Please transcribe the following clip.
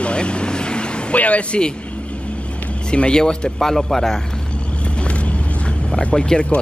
Voy a ver si me llevo este palo para cualquier cosa.